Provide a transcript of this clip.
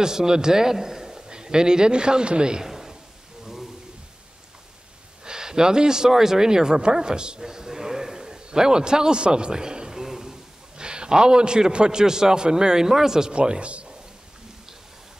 From the dead, and he didn't come to me. Now, these stories are in here for a purpose. They want to tell us something. I want you to put yourself in Mary and Martha's place.